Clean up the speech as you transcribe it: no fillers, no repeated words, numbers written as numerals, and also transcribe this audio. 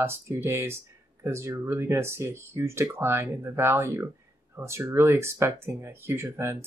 Last few days, because you're really going to see a huge decline in the value unless you're really expecting a huge event.